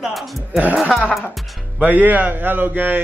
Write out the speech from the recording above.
But yeah, hello gang.